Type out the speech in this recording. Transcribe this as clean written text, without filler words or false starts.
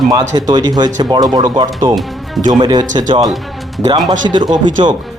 মাঝে তৈরি হয়েছে বড় বড় গর্ত, জমে রয়েছে জল। গ্রামবাসীদের অভিযোগ,